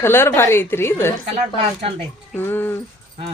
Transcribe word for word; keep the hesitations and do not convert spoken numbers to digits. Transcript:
Colour ಭಾರಿ ಐತ್ರಿ ಇದು. ಕಲರ್ ಭಾಳ ಚಂದ ಐತಿ. ಹ್ಮ್.